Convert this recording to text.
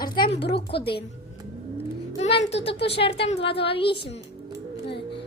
Артем Брук 1. У мене тут пише Артем 228.